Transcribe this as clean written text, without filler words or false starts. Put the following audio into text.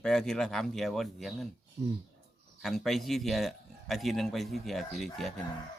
ไปอาทิตย์ละสามเที่ยบ่ได้เสียเงิน อืม คันไปสี่เที่ยอาทิตย์หนึ่งไปสี่เที่ยสิได้เสียเทื่อหนึ่ง